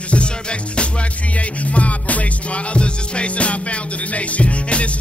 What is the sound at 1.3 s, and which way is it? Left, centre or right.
Music, left.